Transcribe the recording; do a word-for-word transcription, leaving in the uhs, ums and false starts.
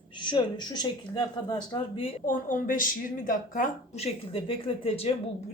Şöyle şu şekilde arkadaşlar bir on on beş yirmi dakika bu şekilde bekleteceğim. Bu.